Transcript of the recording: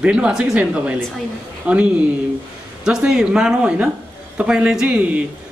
भेट्नु भएको छ कि छैन तपाईँले? छैन। अनि जस्तै मानौ होइन, तपाईँलाई चाहिँ।